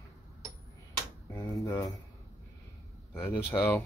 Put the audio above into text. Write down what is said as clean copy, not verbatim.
And that is how